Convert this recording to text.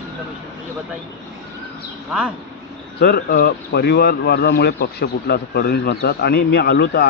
Commission मुझे बताइए, कहाँ है? सर, परिवारवादामुळे पक्ष फुटला असं फडणवीस म्हणतात आणि मी आलो तर.